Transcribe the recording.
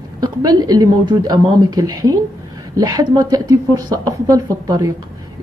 اقبل اللي موجود أمامك الحين لحد ما تأتي فرصة أفضل في الطريق.